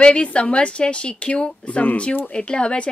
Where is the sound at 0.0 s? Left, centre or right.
Left.